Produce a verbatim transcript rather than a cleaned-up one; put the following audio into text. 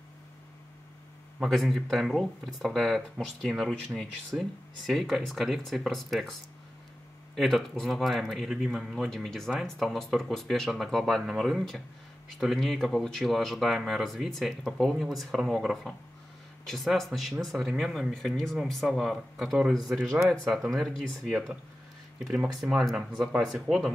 Магазин VIPTime точка ру представляет мужские наручные часы Seiko из коллекции Prospex. Этот узнаваемый и любимый многими дизайн стал настолько успешен на глобальном рынке, что линейка получила ожидаемое развитие и пополнилась хронографом. Часы оснащены современным механизмом Solar, который заряжается от энергии света и при максимальном запасе хода.